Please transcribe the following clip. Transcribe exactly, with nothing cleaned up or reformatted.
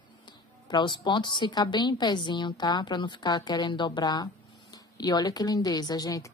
Pra os pontos ficar bem em pezinho, tá? Pra não ficar querendo dobrar. E olha que lindeza, gente.